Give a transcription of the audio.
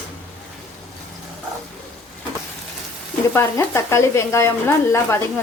இங்கே பாருங்கள், தக்காளி வெங்காயம்லாம் நல்லா வதங்கி.